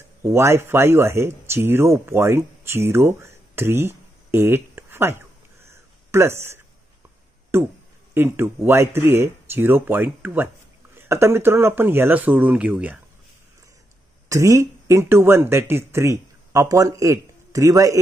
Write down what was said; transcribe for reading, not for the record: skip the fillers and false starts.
Y five आहे 0.0385 plus two into Y three आहे 0.1. आता मित्रांनो, आपण याला सोडवून घेऊया. Three into one, that is three, upon eight, three by.